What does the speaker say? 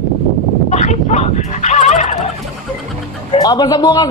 Bakit po? Ha? O, basta bukas.